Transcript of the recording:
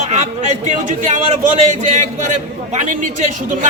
কেউ যদি আমার বলে যে একবারে পানির নিচে শুধু না।